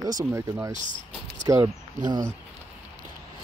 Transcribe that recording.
This will make a nice, it's got a